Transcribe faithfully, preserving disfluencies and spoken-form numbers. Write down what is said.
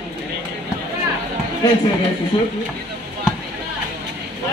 ten seconds to shoot.